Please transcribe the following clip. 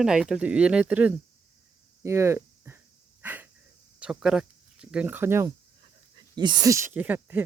아이들도 얘네들은 이거 젓가락은커녕 이쑤시개 같아요.